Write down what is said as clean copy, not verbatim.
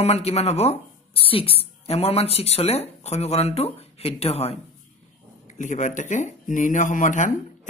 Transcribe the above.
মান কিমান হ'ব? 6। এমৰ মান 6 হ'লে সমীকৰণটো সিদ্ধ হয়। লিখিবা এটাকে নিৰ্ণয় সমাধান।